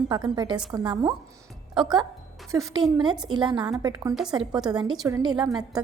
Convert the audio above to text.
పక్కన పెట్టేసుకుందాము. ఒక 15 మినిట్స్ ఇలా నానబెట్టుకుంటే సరిపోతుందండి. చూడండి, ఇలా మెత్తగా.